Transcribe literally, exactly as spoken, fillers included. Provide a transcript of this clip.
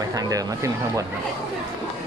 ไปทางเดิมแล้วขึ้นไปข้างบนครับ